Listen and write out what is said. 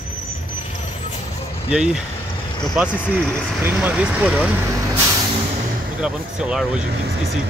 E aí, eu faço esse treino uma vez por ano. Tô gravando com o celular hoje aqui, esqueci.